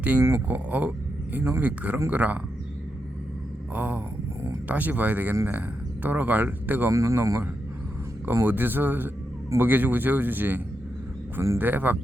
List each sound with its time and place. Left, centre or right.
0.0 s speech: centre
3.8 s speech: right
6.9 s speech: right